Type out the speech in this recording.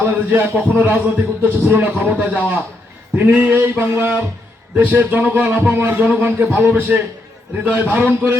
খালেদা জিয়া কখনো রাজনৈতিক উদ্দেশ্য ছিল না ক্ষমতায় যাওয়া। তিনি এই বাংলার দেশের জনগণ, আপামার জনগণকে ভালোবেসে হৃদয় ধারণ করে।